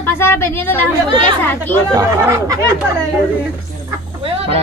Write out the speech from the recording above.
Pasar vendiendo las hamburguesas aquí.